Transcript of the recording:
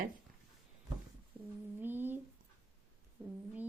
Wie.